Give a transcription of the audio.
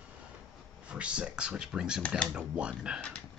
For 6, which brings him down to 1.